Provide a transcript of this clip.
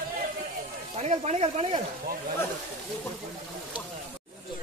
पाणी घाल, पाणी घाल, पाणी घाल.